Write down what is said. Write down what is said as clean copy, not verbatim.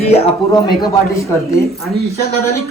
ही Apurva makeup artist करते. आणि ईशान दादानी.